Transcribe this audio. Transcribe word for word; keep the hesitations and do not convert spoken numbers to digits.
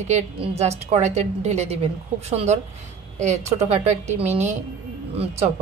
থেকে জাস্ট কড়াইতে ঢেলে দিবেন। খুব সুন্দর ছোটোখাটো একটি মিনি চপ।